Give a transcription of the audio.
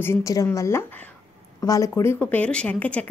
పూజించడం వల్ల వాళ్ళ కొడుకు పేరు శంఖచక్ర.